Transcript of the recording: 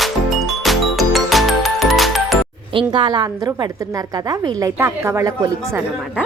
ఇంకా అలా అందరూ పెడుతున్నారు కదా, వీళ్ళైతే అక్క వాళ్ళ కొలీగ్స్ అనమాట.